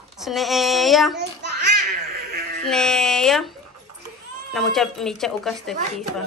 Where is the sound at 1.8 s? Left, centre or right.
Right.